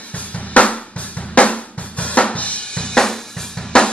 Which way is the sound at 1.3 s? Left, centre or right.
Left.